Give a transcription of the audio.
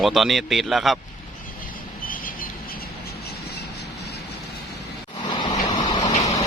โอ้ตอนนี้ติดแล้วครับ